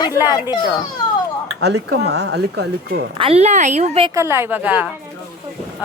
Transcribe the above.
ಇಲ್ಲ ಅಂದಿದ್ದು. ಅಲ್ಲಿಕ್ಕಮ್ಮ, ಅಲ್ಲಿಕ್ಕು, ಅಲ್ಲಿಕ್ಕು. ಅಲ್ಲ, ಇವು ಬೇಕಲ್ಲ ಇವಾಗ.